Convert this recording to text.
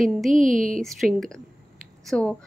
In the string. So.